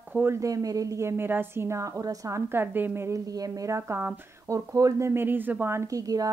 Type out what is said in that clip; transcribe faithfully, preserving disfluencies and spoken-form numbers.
खोल दे मेरे लिए मेरा सीना और आसान कर दे मेरे लिए मेरा काम और खोल दे मेरी ज़ुबान की गिरा।